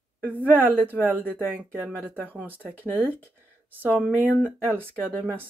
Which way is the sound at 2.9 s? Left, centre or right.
Right.